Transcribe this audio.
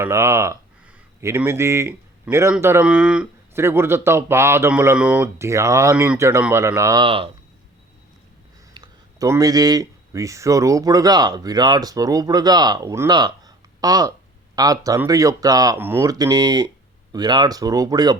8. నిరంతరం శ్రీ గురుదత్త పాదములను ధ్యానించడం వలన. 9. విశ్వరూపుడుగా విరాట్ స్వరూపుడుగా ఉన్న ఆ తండ్రి యొక్క మూర్తిని విరాట్ స్వరూపుడిగా.